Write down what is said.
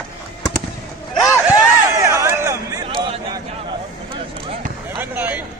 11-9.